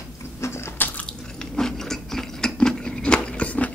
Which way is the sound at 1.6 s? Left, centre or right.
Centre.